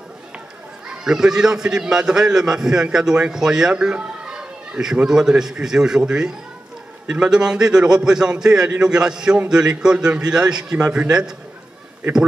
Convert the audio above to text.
Le président Philippe Madrelle m'a fait un cadeau incroyable, et je me dois de l'excuser aujourd'hui. Il m'a demandé de le représenter à l'inauguration de l'école d'un village qui m'a vu naître et pour